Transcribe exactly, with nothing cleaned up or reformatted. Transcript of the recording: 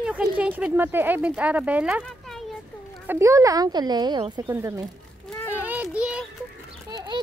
You can change with Mate, ay, with Arabella. È viola anche lei, oh, secondo me. E, e dietro. E, e.